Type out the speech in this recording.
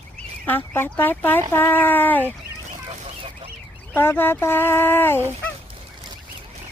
อ่ะไปไปไปไป ไปไปไป。